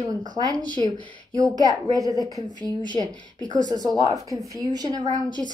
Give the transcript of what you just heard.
And cleanse you, you'll get rid of the confusion, because there's a lot of confusion around you.